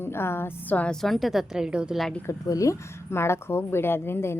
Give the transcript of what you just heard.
ಸೊಂಟದ ಹತ್ರ ಇಡೋದು ಲಾಡಿ ಕಟ್ಟುವಲ್ಲಿ ಮಾಡೋಕ್ಕೆ ಹೋಗಬೇಡಿ. ಅದರಿಂದ.